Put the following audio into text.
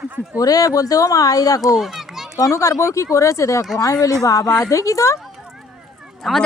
করে বলতে, ও মা এই দেখো তনুকার বউ কি করেছে দেখো। আমি বলি বাবা দেখি তো। আমাদের।